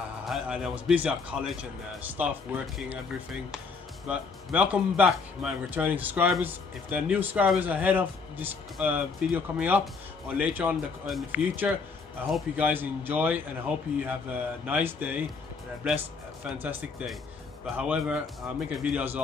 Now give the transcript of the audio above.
And I was busy at college and stuff, working, everything. But welcome back, my returning subscribers. If there are new subscribers ahead of this video coming up or later on in the future, I hope you guys enjoy and I hope you have a nice day and a blessed, fantastic day. But however, I'll make a video as well.